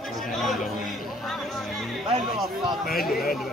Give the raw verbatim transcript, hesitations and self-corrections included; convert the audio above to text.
Bello l'ha fatto. Bello, bello.